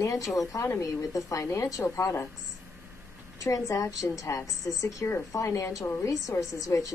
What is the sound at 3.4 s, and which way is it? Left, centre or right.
A woman's voice, left.